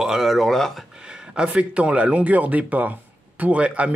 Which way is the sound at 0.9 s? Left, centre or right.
Centre.